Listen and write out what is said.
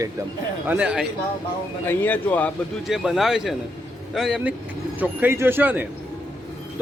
એકદમ. અને અહીંયા જો આ બધું જે બનાવે છે ને, તમે એમની ચોખ્ખાઈ જોશો ને.